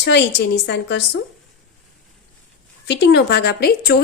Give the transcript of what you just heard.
6 ઇંચે નિશાન કરશું. ફિટિંગનો ભાગ આપણે 24.